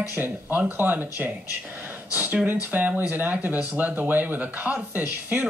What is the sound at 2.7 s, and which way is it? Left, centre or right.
Speech, right.